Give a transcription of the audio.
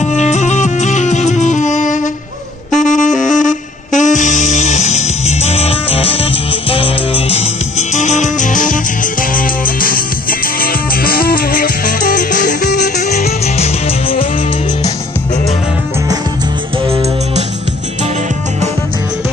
(no speech)